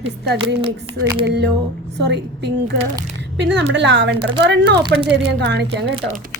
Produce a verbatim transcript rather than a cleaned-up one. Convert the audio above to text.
Pista green mix, yellow, sorry, pink, പിന്നെ നമ്മുടെ lavender. ഒരെണ്ണം ഓപ്പൺ ചെയ്ത് ഞാൻ കാണിക്കാം കേട്ടോ.